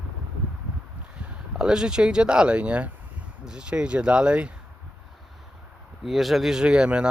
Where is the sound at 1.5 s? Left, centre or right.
Centre.